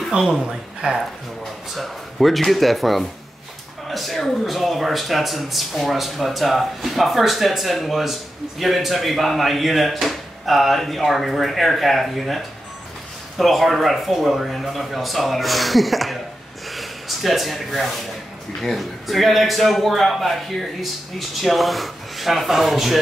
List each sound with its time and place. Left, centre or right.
0.2 s speech: centre
1.8 s speech: centre
16.7 s a sound: centre
18.6 s speech: centre